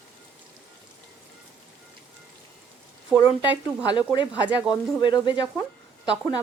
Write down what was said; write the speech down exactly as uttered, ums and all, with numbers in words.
ফোড়নটা একটু ভালো করে ভাজা গন্ধ বেরোবে যখন, তখন।